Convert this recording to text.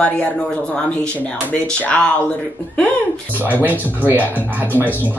Out of nowhere, I'm Haitian now, bitch. I'll literally. So I went to Korea and I had the most incredible.